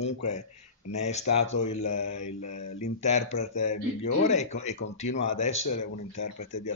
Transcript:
Comunque ne è stato l'interprete migliore e continua ad essere un interprete di